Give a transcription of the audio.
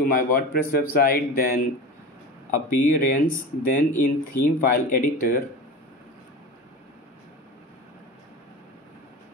My WordPress website, then appearance, then in theme file editor.